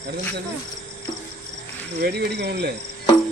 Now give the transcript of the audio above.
வெடி வெடிக்கும்ல.